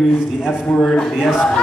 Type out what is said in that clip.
Use the F word, the S word.